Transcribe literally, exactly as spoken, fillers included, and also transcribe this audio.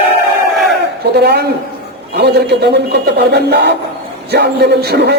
সুতরাং আমাদেরকে দমন করতে পারবেন না। যে আন্দোলন শুরু হয়ে।